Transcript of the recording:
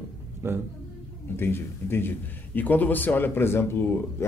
Né? Entendi. E quando você olha, por exemplo,